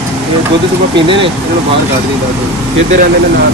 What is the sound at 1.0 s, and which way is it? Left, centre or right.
Speech, centre.